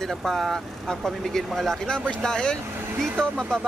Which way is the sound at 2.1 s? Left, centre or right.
Centre.